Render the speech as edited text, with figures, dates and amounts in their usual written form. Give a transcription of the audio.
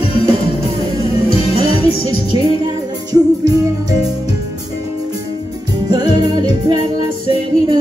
A veces llega la lluvia para limpiar las heridas.